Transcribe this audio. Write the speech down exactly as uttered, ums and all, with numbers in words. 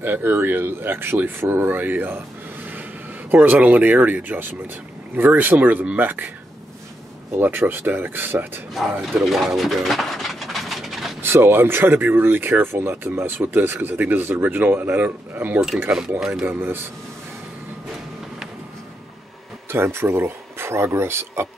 Area actually for a uh, horizontal linearity adjustment. Very similar to the Mech electrostatic set I did a while ago. So I'm trying to be really careful not to mess with this because I think this is original and I don't, I'm working kind of blind on this. Time for a little progress update.